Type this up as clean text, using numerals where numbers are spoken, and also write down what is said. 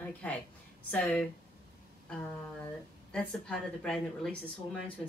Okay, so that's the part of the brain that releases hormones when